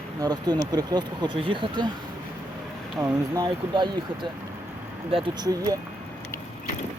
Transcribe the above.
Зараз стою на перехрестку, хочу їхати. Але не знаю, куди їхати. Де тут що є.